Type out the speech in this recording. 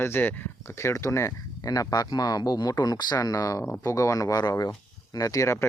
લીધે ખેડૂતોને એના પાકમાં બહુ મોટું નુકસાન ભોગવવાનો વારો આવ્યો. અને અત્યારે આપણે.